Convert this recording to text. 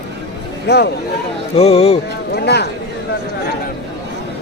ఓ.